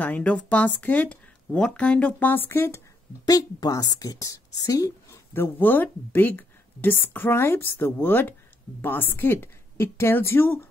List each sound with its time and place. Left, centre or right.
0.0 s speech: centre
3.3 s a woman's voice: left
5.1 s speech: left